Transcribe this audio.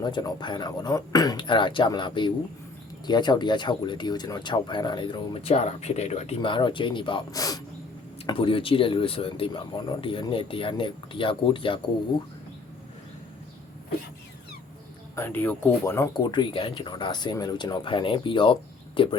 နော်ကျွန်တော်ဖမ်းတာပေါ့နော်အဲ့ဒါကြမလာပေးဘူး။ဒီက6ဒီက6ကိုလည်းဒီကိုကျွန်တော်6ဖမ်းတာလေကျွန်တော်မကြတာဖြစ်တဲ့အတွက်ဒီမှာတော့ကျင်းနေပေါ့။ဗီဒီယိုကြည့်တဲ့လူတွေဆိုရင်သိမှာပေါ့နော်ဒီက2ဒီက2ဒီက9ဒီက9ကိုဒီကို9ပေါ့နော်9တြိဂံကျွန်တော်ဒါဆင်းမယ်လို့ကျွန်တော်ဖမ်းတယ်ပြီးတော့တစ်။